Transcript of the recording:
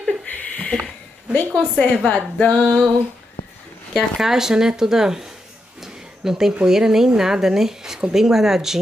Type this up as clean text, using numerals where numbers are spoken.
Bem conservadão. Que a caixa, né, toda... Não tem poeira nem nada, né? Ficou bem guardadinho.